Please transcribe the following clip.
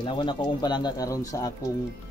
Lawan ako akong palangga karon sa akong.